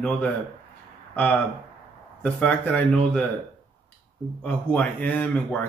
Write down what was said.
Know that the fact that I know that who I am and where I